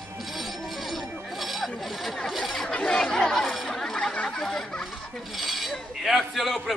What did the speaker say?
Я хцел